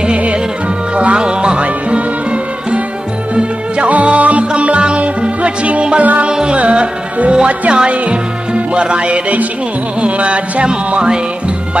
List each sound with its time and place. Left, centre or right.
0.0 s music: right